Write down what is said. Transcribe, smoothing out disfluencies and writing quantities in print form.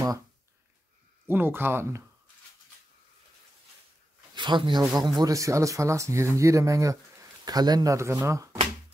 Mal. UNO-Karten. Ich frage mich aber, warum wurde es hier alles verlassen? Hier sind jede Menge Kalender drin. Ne?